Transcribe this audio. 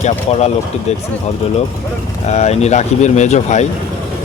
Cap পরা লোকটি দেখছেন ভদ্রলোক, ইনি রাকিবের মেজো ভাই।